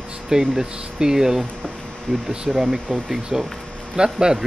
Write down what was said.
Stainless steel with the ceramic coating. So not bad.